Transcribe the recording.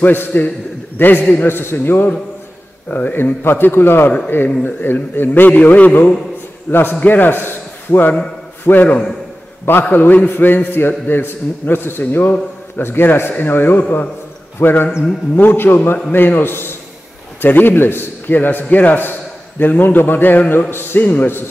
Desde Nuestro Señor, en particular en el medioevo, las guerras fueron bajo la influencia de Nuestro Señor, las guerras en Europa fueron mucho menos terribles que las guerras del mundo moderno sin Nuestro.